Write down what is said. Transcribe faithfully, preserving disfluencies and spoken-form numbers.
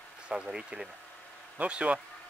со зрителями. Ну все.